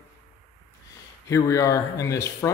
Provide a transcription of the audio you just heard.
Here we are in this front